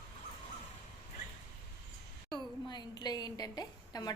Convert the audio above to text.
మా ఇంట్లో ఏంటంటే టమాటా.